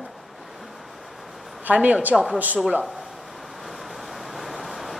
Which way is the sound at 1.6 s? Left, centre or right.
Right.